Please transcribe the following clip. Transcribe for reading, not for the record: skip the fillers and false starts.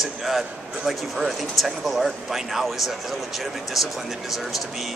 Like you've heard, I think technical art by now is a legitimate discipline that deserves to be